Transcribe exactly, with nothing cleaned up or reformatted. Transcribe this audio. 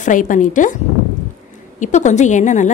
fry பண்ணிவிட்டு இப்போ கொஞ்சம் எண்ணெய் நல்லா